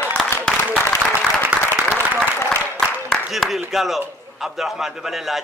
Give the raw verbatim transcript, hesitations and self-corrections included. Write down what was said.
Jibril Gallo Abdourahmane bi ma leen laaj.